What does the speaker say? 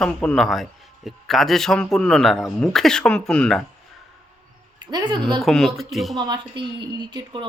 সম্পূর্ণ হয়, কাজে সম্পূর্ণ না, মুখে সম্পূর্ণ। দেখেছো তো তাহলে তুমি কত মুখোমুক্তি। কিরকম আমার সাথে ইরিটেট করে।